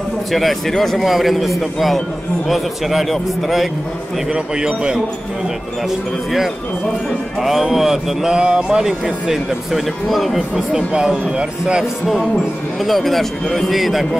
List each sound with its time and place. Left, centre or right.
0.3 s a man's voice: centre
4.3 s speech: centre
5.9 s speech: centre
9.3 s a man's voice: centre
10.7 s speech: centre
12.8 s a man's voice: centre